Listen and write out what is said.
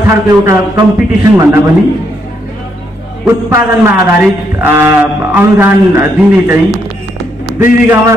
एउटा कम्पिटिसन भन्दा पनि उत्पादनमा आधारित अनुदान दिने चाहिँ 2 बिघामा।